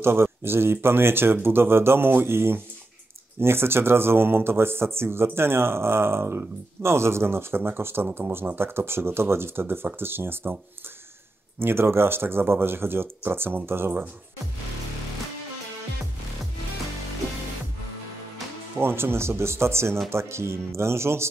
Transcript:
Jeżeli planujecie budowę domu i nie chcecie od razu montować stacji uzdatniania, a no ze względu na przykład na koszta, no to można tak to przygotować i wtedy faktycznie jest to niedroga aż tak zabawa, jeżeli chodzi o prace montażowe. Połączymy sobie stację na takim wężu.